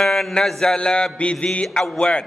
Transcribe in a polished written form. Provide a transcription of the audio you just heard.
Nazala bidhi awan.